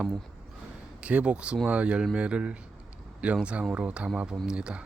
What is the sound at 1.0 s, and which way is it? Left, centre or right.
Speech, centre.